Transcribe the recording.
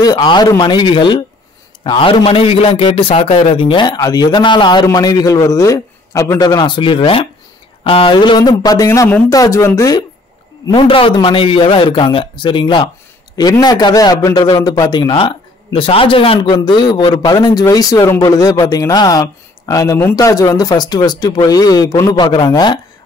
6 மனைவிகள். 6 மனைவிகளாம் கேட்டு சாக்காயிராதீங்க. அது எதனால் 6 மனைவிகள் வருது அப்படின்றத நான் சொல்லிடுறேன். இதில் வந்து பார்த்தீங்கன்னா மும்தாஜ் வந்து மூன்றாவது மனைவியாக தான் இருக்காங்க. சரிங்களா? என்ன கதை அப்படின்றத வந்து பார்த்தீங்கன்னா, இந்த ஷாஜகானுக்கு வந்து ஒரு 15 வயசு வரும் பொழுதே பார்த்தீங்கன்னா அந்த மும்தாஜ் வந்து ஃபஸ்ட்டு போய் பொண்ணு பார்க்குறாங்க.